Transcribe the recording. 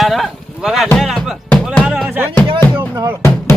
વગાડ લે આપણે. બોલો હાલો હવે સાહેબ. કોઈને જવા દો અમને, હાલો.